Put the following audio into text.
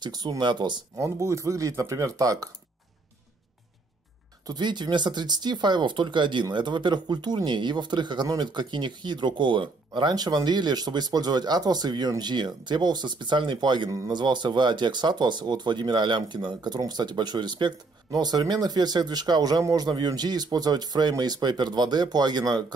Текстурный атлас. Он будет выглядеть, например, так. Тут, видите, вместо 30 файлов только один. Это, во-первых, культурнее и, во-вторых, экономит какие-никакие draw call ы. Раньше в Unreal, чтобы использовать атласы в UMG, требовался специальный плагин, назывался VATex Atlas от Владимира Алямкина, которому, кстати, большой респект. Но в современных версиях движка уже можно в UMG использовать фреймы из Paper 2D плагина,